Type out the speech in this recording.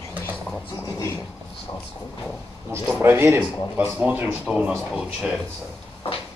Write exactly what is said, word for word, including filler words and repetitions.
Ну что, проверим, посмотрим, что у нас получается.